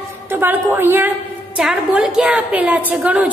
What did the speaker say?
તો બાળકો, અહીંયા ચાર બોલ ક્યાં આપેલા છે? ગણો.